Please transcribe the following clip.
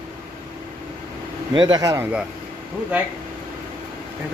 मैं दिखा रहा हूँ जा। तू देख।